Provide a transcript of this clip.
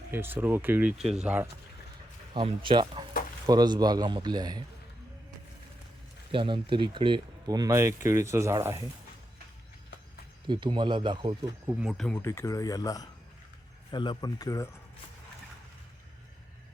हे सर्व केळीचे झाड आमच्या परसबागामधले आहे. त्यानंतर इकडे पुन्हा एक केळीचं झाड आहे, ते तुम्हाला दाखवतो. खूप मोठे मोठे केळं, याला पण केळं.